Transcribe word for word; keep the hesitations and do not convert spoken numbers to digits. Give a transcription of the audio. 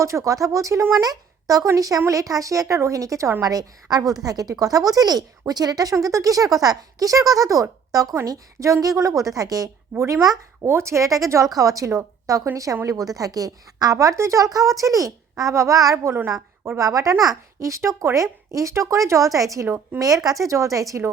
বলছো? কথা বলছিল মানে? তখনই শ্যামলী ঠাসিয়ে একটা রোহিণীকে চড় মারে আর বলতে থাকে, তুই কথা বলছিলি ওই ছেলেটার সঙ্গে? তোর কিসের কথা, কিসের কথা তোর? তখনই জঙ্গিগুলো বলতে থাকে, বুড়িমা, ও ছেলেটাকে জল খাওয়াচ্ছিল। তখনই শ্যামলী বলতে থাকে, আবার তুই জল খাওয়াচ্ছিলি? আ বাবা, আর বলো না, ওর বাবাটা না স্ট্রোক করে স্ট্রোক করে জল চাইছিল, মেয়ের কাছে জল চাইছিল।